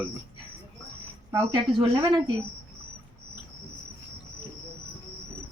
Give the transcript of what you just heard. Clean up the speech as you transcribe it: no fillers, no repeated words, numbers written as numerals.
বাবু কি একটু ঝোল নেবে নাকি?